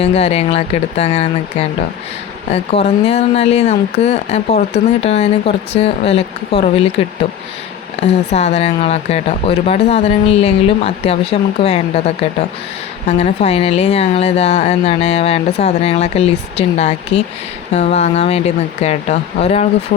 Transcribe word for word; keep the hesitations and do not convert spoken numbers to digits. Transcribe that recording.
കാര്യങ്ങളൊക്കെ എടുത്ത് അങ്ങനെ നിൽക്കാം കേട്ടോ. കുറഞ്ഞ പറഞ്ഞാൽ നമുക്ക് പുറത്തുനിന്ന് കിട്ടണതിന് കുറച്ച് വിലക്ക് കുറവിൽ കിട്ടും സാധനങ്ങളൊക്കെ കേട്ടോ. ഒരുപാട് സാധനങ്ങളില്ലെങ്കിലും അത്യാവശ്യം നമുക്ക് വേണ്ടതൊക്കെ കേട്ടോ. അങ്ങനെ ഫൈനലി ഞങ്ങളിതാ എന്താണ് വേണ്ട സാധനങ്ങളൊക്കെ ലിസ്റ്റ് ഉണ്ടാക്കി വാങ്ങാൻ വേണ്ടി നിൽക്കുക കേട്ടോ. ഒരാൾക്ക്.